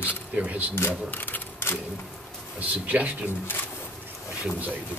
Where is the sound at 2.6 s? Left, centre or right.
Right.